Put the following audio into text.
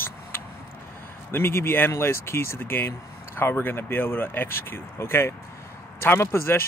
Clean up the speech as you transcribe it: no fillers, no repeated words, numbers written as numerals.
Let me give you analyzed keys to the game, how we're going to be able to execute, okay? Time of possession.